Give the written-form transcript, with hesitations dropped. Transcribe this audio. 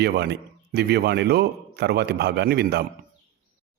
దివ్యవాణిలో తర్వాతి భాగాన్ని విందాం.